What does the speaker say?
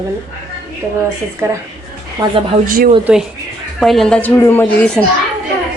तर असंच करा. माझा भाऊ जीव होतोय, पहिल्यांदाच व्हिडिओमध्ये दिसन.